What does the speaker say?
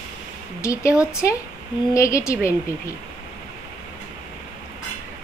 ডিতে হচ্ছে negative NPV.